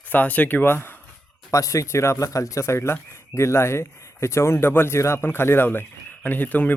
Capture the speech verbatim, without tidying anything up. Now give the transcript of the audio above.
सहाशे किंवा पाचशे चिरा आपला खालच्या साईडला गेला आहे. ह्याच्याहून डबल चिरा आपण खाली लावला आहे आणि हे तुम्ही.